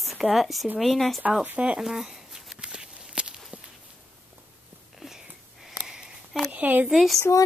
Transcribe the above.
Skirt. It's a really nice outfit, and okay, this one.